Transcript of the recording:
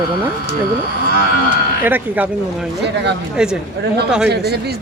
না এগুলো? এটা কি গাভিন মনে হয় না? এই যে মোটা হয়ে গেছে।